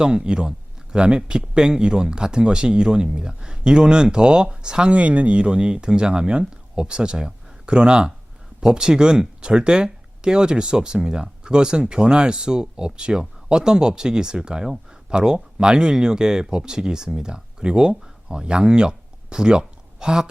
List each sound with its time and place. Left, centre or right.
0.0 s speech: centre